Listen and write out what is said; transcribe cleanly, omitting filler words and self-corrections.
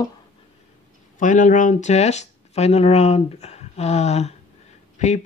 Final round test, final round paper.